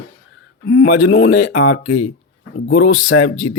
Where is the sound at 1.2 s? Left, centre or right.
Left.